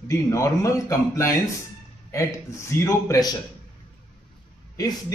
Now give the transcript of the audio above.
The normal compliance at zero pressure. If